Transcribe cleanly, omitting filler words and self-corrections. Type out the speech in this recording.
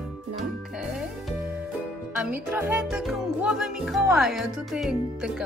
No. Okej. A mi trochę taką głowę Mikołaja. Tutaj taka.